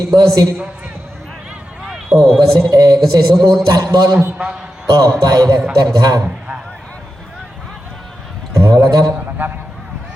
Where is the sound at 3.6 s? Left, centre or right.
Right.